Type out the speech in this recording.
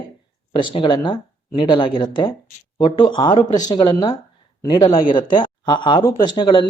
ಪ್ರಶ್ನೆಗಳನ್ನು ನೀಡಲಾಗಿರುತ್ತೆ. ಒಟ್ಟು ಆರು ಪ್ರಶ್ನೆಗಳನ್ನು ನೀಡಲಾಗಿರುತ್ತೆ. ಆ ಆರು ಪ್ರಶ್ನೆಗಳಲ್ಲಿ.